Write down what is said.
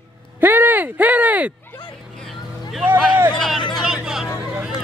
Hit it! Hit it!